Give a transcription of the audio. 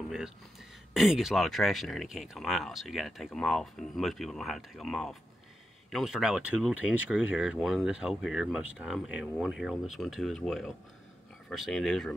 Is it gets a lot of trash in there and it can't come out, so you got to take them off, and most people don't know how to take them off. You normally start out with two little teeny screws here. There's one in this hole here most of the time, and one here on this one too as well. All right, first thing you do is